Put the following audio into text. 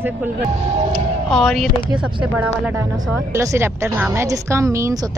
और ये देखिए सबसे बड़ा वाला डायनासोर, वेलोसिरैप्टर नाम है, जिसका मीन्स होता